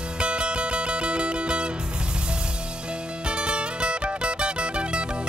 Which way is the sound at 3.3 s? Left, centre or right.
Right.